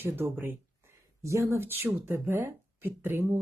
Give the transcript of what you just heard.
Добрий, я навчу тебе підтримувати.